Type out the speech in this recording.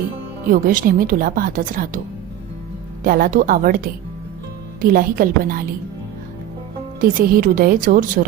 योगेश नेहमी तुला पाहतच राहतो, त्याला तू आवडते. तिलाही कल्पना आली. तिचेही हृदय जोर.